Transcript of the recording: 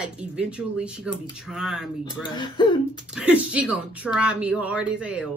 Like, eventually she gonna be trying me, bruh. She gonna try me hard as hell.